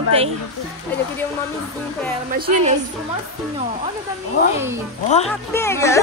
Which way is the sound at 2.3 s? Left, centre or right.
Right.